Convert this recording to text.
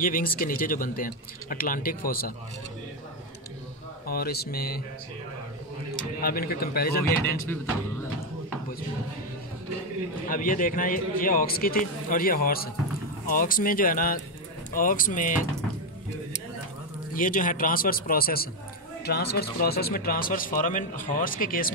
ये विंग्स के नीचे जो बनते हैं अटलांटिक फोसा। और इसमें अब इनका कंपैरिजन भी बता दो। अब ये देखना, ये ऑक्स की थी और ये हॉर्स। ऑक्स में जो है ना, ऑक्स में ये जो है transverse process, transverse process में transverse foramen horse के केस।